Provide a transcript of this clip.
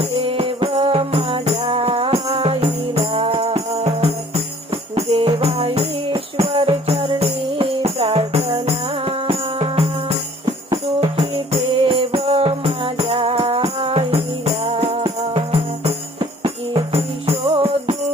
ठेव माझ्या आईला. देवा ईश्वर चरणी प्रार्थना, सुखी ठेव माझ्या आईला. किती शोधू.